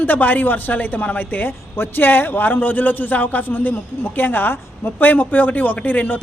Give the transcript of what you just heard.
భారీ వర్షాలు అయితే మనమైతే వచ్చే వారం రోజుల్లో చూసే అవకాశం ఉంది. ముఖ్యంగా 30, 31, 1, 2.